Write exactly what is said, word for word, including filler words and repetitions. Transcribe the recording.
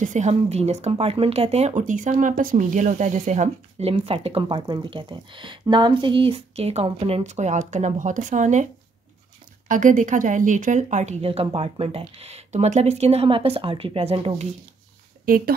जिसे हम Venus compartment कहते हैं, और तीसरा हमारे पास मीडियल होता है जिसे हम लिम्फेटिक कंपार्टमेंट भी कहते हैं। नाम से ही इसके कंपोनेंट्स को याद करना बहुत आसान है। अगर देखा जाए lateral arterial compartment है तो मतलब इसके अंदर हमारे पास आर्टरी प्रेजेंट होगी। एक तो।